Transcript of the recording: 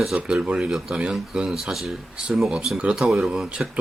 별 볼 일이 없다면 그건 사실 쓸모가 없습니다. 그렇다고 여러분 책도